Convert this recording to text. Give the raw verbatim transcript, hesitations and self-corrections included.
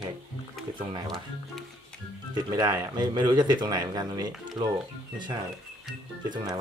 ติดตรงไหนวะ ติดไม่ได้อะไม่ไม่รู้จะติดตรงไหนเหมือนกันตรงนี้ โล่ไม่ใช่ ติดตรงไหนวะ